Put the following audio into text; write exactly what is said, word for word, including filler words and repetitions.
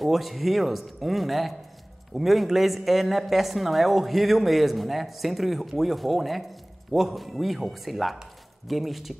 World Heroes um, né? O meu inglês é, não é péssimo não, é horrível mesmo, né? Century Hero, né? Hero, sei lá. Game Stick.